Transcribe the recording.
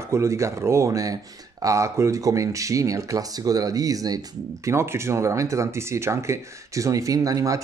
Quello di Garrone, a quello di Comencini, al classico della Disney. Pinocchio ci sono veramente tantissimi, ci sono i film animati.